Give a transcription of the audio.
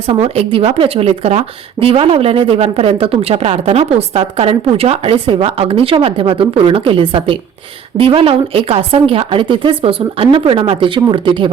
समोर एक दिवा प्रज्वलित करा. दिवा लावल्याने देवांपर्यंत तुमच्या प्रार्थना पोहोचतात, कारण पूजा आणि सेवा अग्नीच्या माध्यमातून पूर्ण केली जाते. दिवा लावून एक आसन घ्या आणि तिथेच बसून अन्नपूर्णा मातेची मूर्ती ठेवा.